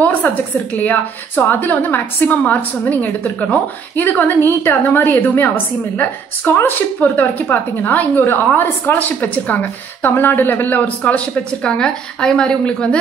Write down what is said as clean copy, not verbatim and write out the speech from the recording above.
Core subjects இருக்கு இல்லையா, so அதுல வந்து மேக்ஸிமம் மார்க்ஸ் வந்து நீங்க எடுத்திருக்கணும். இதுக்கு வந்து நீட் அந்த மாதிரி எதுவுமே அவசியம் இல்லை. ஸ்காலர்ஷிப் பொறுத்த வரைக்கும் பாத்தீங்கன்னா இங்க ஒரு 6 ஸ்காலர்ஷிப் வச்சிருக்காங்க. தமிழ்நாடு லெவல்ல ஒரு ஸ்காலர்ஷிப் வச்சிருக்காங்க. அதே மாதிரி உங்களுக்கு வந்து